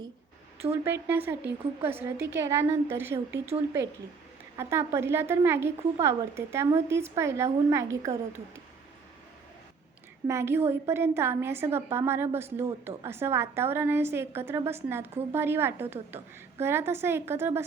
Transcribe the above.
चूल पेटण्यासाठी खूप कसरती केल्यानंतर शेवटी चूल पेटली. आता परीला तर मॅगी खूप आवडते, त्यामुळे तीच पहिलाहून मॅगी करत होती. मॅगी होईपर्यंत आम्ही असं गप्पा मारत बसलो होतो. असं वातावरण आणि असं एकत्र बसण्यात खूप भारी वाटत होतं. घरात असं एकत्र.